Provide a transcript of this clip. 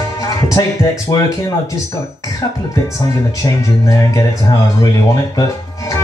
The tape deck's working. I've just got a couple of bits I'm going to change in there and get it to how I really want it, but.